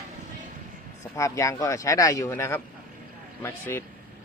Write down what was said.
สภาพยางก็ใช้ได้อยู่นะครับ แม็กซิส